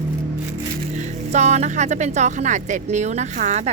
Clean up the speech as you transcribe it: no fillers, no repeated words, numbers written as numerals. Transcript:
จอนะคะจะเป็นจอขนาด 7 นิ้วนะคะแบ